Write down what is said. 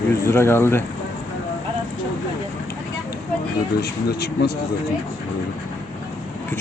100 lira geldi. Bize 5000'de çıkmaz ki zaten. Böyle.